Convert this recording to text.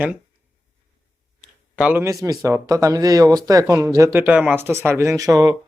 কালো মিসমিসা, অর্থাৎ আমি যে এই অবস্থা এখন, যেহেতু এটা মাস্টার সার্ভিসিং সহ।